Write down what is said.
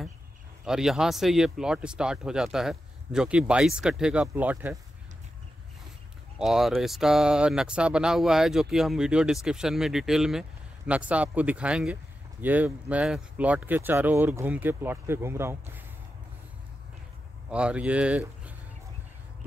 और यहाँ से ये प्लॉट स्टार्ट हो जाता है, जो कि 22 कट्ठे का प्लॉट है। और इसका नक्शा बना हुआ है, जो कि हम वीडियो डिस्क्रिप्शन में डिटेल में नक्शा आपको दिखाएंगे। ये मैं प्लॉट के चारों ओर घूम के प्लॉट पे घूम रहा हूँ और ये।